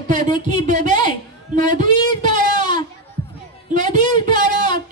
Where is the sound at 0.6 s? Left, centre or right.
Right.